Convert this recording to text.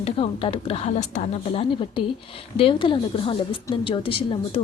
అండగా ఉంటారు. గ్రహాల స్థాన బలాన్ని బట్టి దేవతల అనుగ్రహం లభిస్తుందని జ్యోతిషులు నమ్ముతూ.